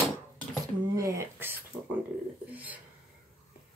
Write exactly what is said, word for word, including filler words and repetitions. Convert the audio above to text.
Next, we're gonna do this.